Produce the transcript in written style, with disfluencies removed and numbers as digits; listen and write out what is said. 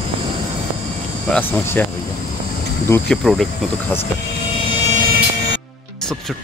बड़ा समस्या है भैया दूध के प्रोडक्ट में तो खासकर। सबसे।